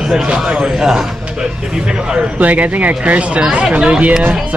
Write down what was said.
Like, I think I cursed us for Lugia.